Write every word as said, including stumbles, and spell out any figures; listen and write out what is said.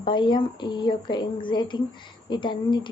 భయం, ఈ యొక్క ఎంగ్జైటీ వీటన్నిటి.